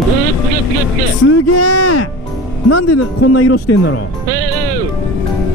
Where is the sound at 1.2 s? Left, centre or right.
Left.